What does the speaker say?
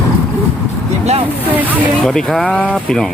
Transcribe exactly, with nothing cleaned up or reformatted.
สวัสดีครับพี่น้อง